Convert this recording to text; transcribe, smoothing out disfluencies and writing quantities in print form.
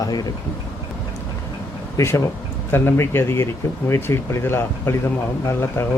இருக்கும். ரிஷபம், தன்னம்பிக்கை அதிகரிக்கும். முயற்சிகள் பலிதமாகும். நல்ல தகவல்.